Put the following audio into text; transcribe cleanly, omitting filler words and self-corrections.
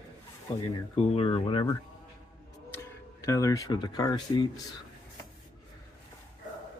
Plug in your cooler or whatever. Tethers for the car seats.